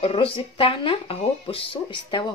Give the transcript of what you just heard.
الرز بتاعنا اهو بصوا استوى.